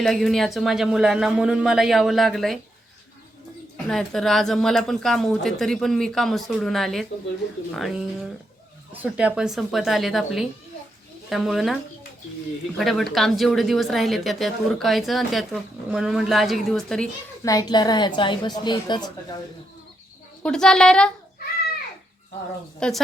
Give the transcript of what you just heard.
घेऊन यायचं माझ्या मुलांना, म्हणून मला यावं लागलंय. नाहीतर आज मला पण कामं होते, तरी पण मी कामं सोडून आलेत आणि सुट्ट्या पण संपत आलेत आपली. त्यामुळं ना फटाफट काम जेवढे दिवस राहिले त्यात त्यात उरकायचं आणि त्यात म्हणून म्हटलं आज एक दिवस तरी नाईटला राहायचं. आई बसली इथंच. कुठं चाललाय रा? तर.